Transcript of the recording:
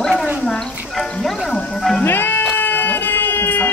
花魁は嫌なお客には。